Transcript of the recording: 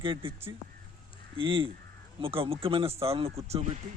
Ticket ఇచ్చి ఈ ఒక ముఖ్యమైన స్థానంలో కూర్చోబెట్టి.